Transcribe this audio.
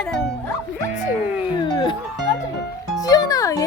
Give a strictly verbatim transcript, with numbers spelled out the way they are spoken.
되는 거야? 그렇지. 깜짝이야. 시연아.